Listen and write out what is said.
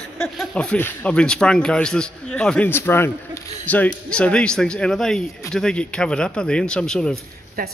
I've been sprung, Coasters. Yeah. I've been sprung. So these things, and do they get covered up? Are they in some sort of? That's